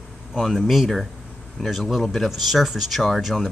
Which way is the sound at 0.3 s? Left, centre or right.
Centre.